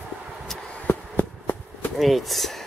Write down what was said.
Nic.